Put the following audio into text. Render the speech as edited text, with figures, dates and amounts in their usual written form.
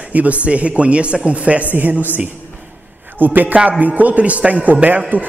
E você reconheça, confesse e renuncie. O pecado, enquanto ele está encoberto,